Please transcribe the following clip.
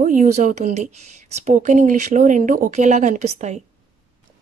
Use అవుతుంది. Spoken ఇంగ్లీష్లో రెండు ఒకేలాగా అనిపిస్తాయి.